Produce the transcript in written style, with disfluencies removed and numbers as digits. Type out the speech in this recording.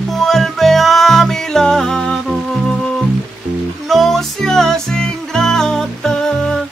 Vuelve a mi lado, no seas ingrata.